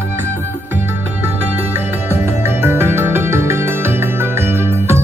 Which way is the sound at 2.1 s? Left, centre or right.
Right.